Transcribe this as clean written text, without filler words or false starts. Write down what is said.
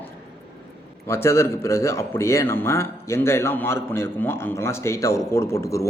வச்சதற்கு பிறகு அப்படியே நம்ம எங்கெல்லாம் மார்க் பண்ணியிருக்கோமோ அங்கெல்லாம் ஸ்ட்ரைட்டாக ஒரு கோடு போட்டுக்கிருவோம்.